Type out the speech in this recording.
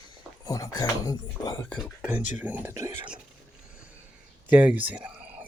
Onun karnını bak, pencere önünde doyuralım. Gel güzelim.